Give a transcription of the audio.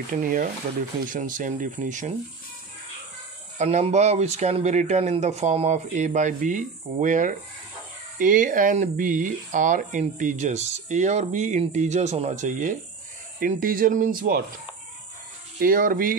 Written here the definition, same definition. A number which can be written in the form of a by b, where a and b are integers. A और b integers होना चाहिए. Integer means what? A और b.